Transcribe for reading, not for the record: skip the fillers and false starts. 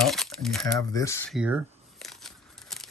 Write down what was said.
And you have this here.